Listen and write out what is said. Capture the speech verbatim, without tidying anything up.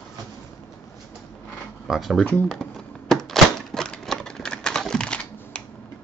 Box number two.